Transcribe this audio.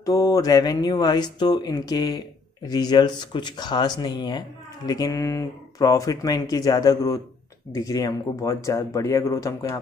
तो revenue wise तो इनके रिजल्ट्स कुछ खास नहीं है, लेकिन प्रॉफिट में इनकी ज़्यादा ग्रोथ दिख रही है हमको, बहुत ज़्यादा बढ़िया ग्रोथ हमको यहाँ।